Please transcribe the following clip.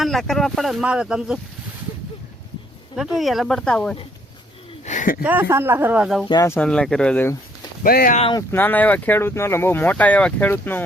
સાંડલા કરવા પડે ને મારે તમ તો લટુરિયા લબડતા હોય, ક્યાં સાંડલા કરવા જવું? ક્યાં સાંડલા કરવા જવું ભાઈ? આ હું નાના એવા ખેડૂતનો, એટલે બહુ મોટા એવા ખેડૂતનું.